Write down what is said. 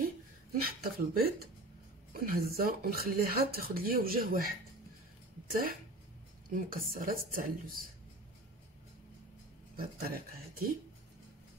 نحطها في البيض ونهزها ونخليها تاخذ ليا وجه واحد تاع المكسرات تاع اللوز بهذه الطريقة هذه.